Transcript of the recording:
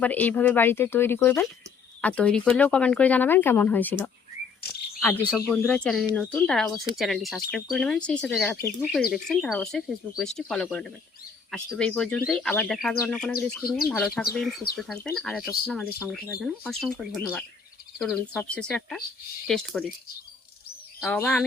একবার এইভাবে বাড়িতে তৈরি করবেন, আর তৈরি করলেও কমেন্ট করে জানাবেন কেমন হয়েছিল। আর যেসব বন্ধুরা চ্যানেলে নতুন তারা অবশ্যই চ্যানেলটি সাবস্ক্রাইব করে নেবেন, সেই সাথে যারা ফেসবুক পেজে দেখছেন তারা অবশ্যই ফেসবুক পেজটি ফলো করে নেবেন। আজ তবে এই পর্যন্তই, আবার দেখা হবে অন্য কোনো রেসিপি নিয়ে। ভালো থাকবেন, সুস্থ থাকবেন, আর এতক্ষণ আমাদের সঙ্গে থাকার জন্য অসংখ্য ধন্যবাদ। চলুন সবশেষে একটা টেস্ট করি। তাও আবার আমি।